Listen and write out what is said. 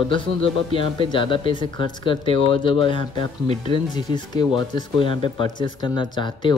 और दोस्तों जब आप यहाँ पे ज़्यादा पैसे खर्च करते हो और जब यहाँ पे आप mid range series के वॉचेस को यहाँ पे परचेस करना चाहते हो।